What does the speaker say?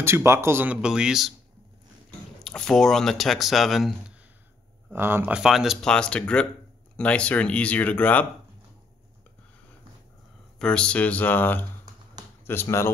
Two buckles on the Balize, four on the Tech 7. I find this plastic grip nicer and easier to grab versus this metal